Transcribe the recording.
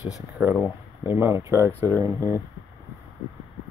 Just incredible. The amount of tracks that are in here.